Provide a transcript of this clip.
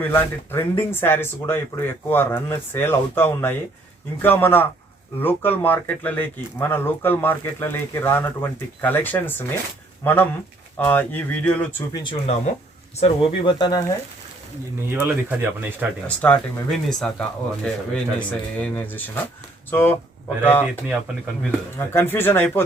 ఇలాంటి ట్రెండింగ్ శారీస్ కూడా ఇప్పుడు ఎక్కువ రన్ సేల్ అవుతా ఉన్నాయి. ఇంకా మన లోకల్ మార్కెట్లలోకి రానటువంటి కలెక్షన్స్ ని మనం ఈ వీడియోలో చూపించి ఉన్నాము. సార్, वो भी बताना है. ये वाला दिखा दिया आपने स्टार्टिंग। स्टार्टिंग में विनीसा का, ओके, विनीसा సో वैरायटी इतनी अपन कंफ्यूज हो। కన్ఫ్యూజన్ అయిపోతుంది.